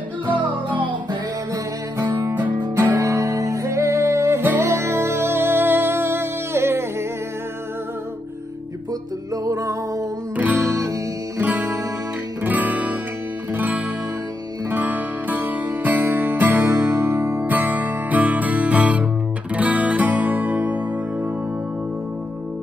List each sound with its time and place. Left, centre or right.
0.3 s music: right
2.1 s music: right
3.0 s music: right
9.3 s music: right
10.3 s music: right
10.7 s music: right
11.4 s music: right
12.4 s guitar: right
13.5 s music: right